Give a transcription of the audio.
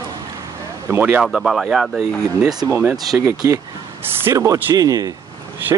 Memorial da Balaiada, e nesse momento chega aqui Ciro Bottini.